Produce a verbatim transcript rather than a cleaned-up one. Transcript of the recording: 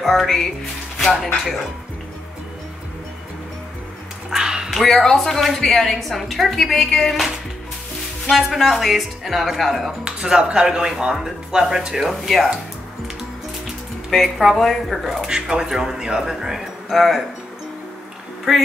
Already gotten into. We are also going to be adding some turkey bacon. Last but not least, an avocado. So is avocado going on the flatbread too? Yeah. Bake probably, or grill? Should probably throw them in the oven, right? All right.